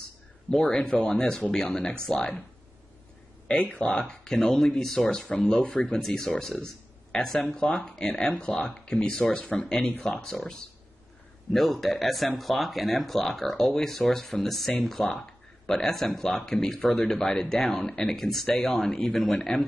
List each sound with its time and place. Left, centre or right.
0.5 s speech: centre
3.4 s speech: left
5.7 s speech: left
5.9 s speech: centre